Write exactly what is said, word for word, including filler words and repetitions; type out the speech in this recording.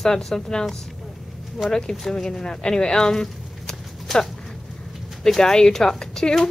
Thought of something else. Why do I keep zooming in and out? Anyway, um, the guy you talk to.